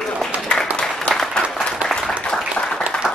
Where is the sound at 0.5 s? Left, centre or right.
Centre.